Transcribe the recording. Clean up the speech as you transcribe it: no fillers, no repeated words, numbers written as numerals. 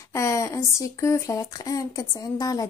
Ainsi que في la lettre M كانت عندنا la.